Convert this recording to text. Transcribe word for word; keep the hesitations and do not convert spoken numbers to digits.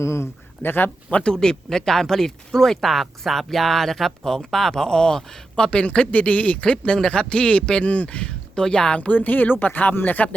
นะครับวัตถุดิบในการผลิตกล้วยตากสาบยานะครับของป้าผอ ก็เป็นคลิปดีๆ อีกคลิปหนึ่งนะครับที่เป็นตัวอย่างพื้นที่รูปธรรมนะครับ